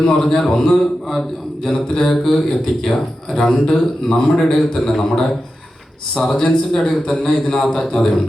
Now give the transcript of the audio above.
എന്ന് പറഞ്ഞാൽ ഒന്ന്, ജനത്തിലേക്ക് എത്തിക്കുക. രണ്ട്, നമ്മുടെ ഇടയിൽ തന്നെ, നമ്മുടെ സർജൻസിൻ്റെ ഇടയിൽ തന്നെ ഇതിനകത്ത് അജ്ഞതയുണ്ട്.